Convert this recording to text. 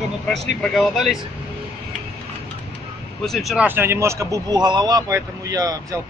Мы прошли, проголодались. После вчерашнего немножко бубу голова, поэтому я взял.